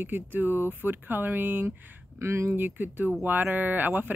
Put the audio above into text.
You could do food coloring. You could do water, agua.